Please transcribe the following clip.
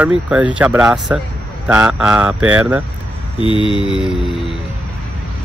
Quando a gente abraça, tá, a perna e.